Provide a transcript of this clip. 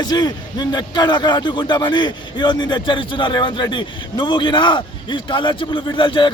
నిన్ను ఎక్కడక్కడ అడ్డుకుంటామని ఈరోజు నిన్ను హెచ్చరిస్తున్నారు రేవంత్ రెడ్డి. నువ్వు గినా ఈ స్కాలర్షిప్లు విడుదల.